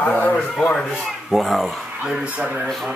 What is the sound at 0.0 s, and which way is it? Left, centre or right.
Speech, left.